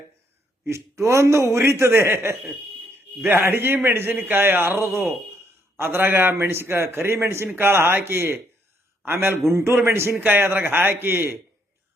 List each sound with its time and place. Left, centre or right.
1.0 s a man's voice: right
6.3 s a man's voice: right
10.2 s a man's voice: right
10.4 s a man's voice: right